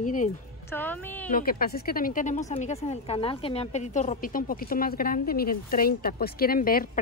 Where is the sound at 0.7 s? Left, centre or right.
Centre.